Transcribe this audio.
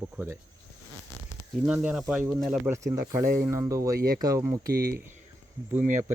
ಹೋದೆ. ಇನ್ನೊಂದೇನಪ್ಪ, ಇವನ್ನೆಲ್ಲ ಬೆಳೆಸ್ತಿಂದ ಕಳೆ ಇನ್ನೊಂದು ಏಕಮುಖಿ ಭೂಮಿಯ.